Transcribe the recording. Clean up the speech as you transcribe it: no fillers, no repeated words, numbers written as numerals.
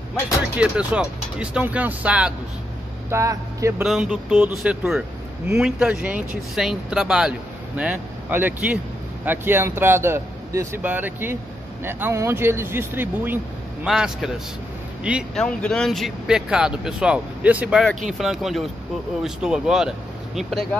Mas por quê, pessoal? Estão cansados. Tá quebrando todo o setor. Muita gente sem trabalho, né? Olha aqui, aqui é a entrada desse bar aqui, né? Aonde eles distribuem máscaras. E é um grande pecado, pessoal. Esse bar aqui em Franca, onde eu estou agora, empregava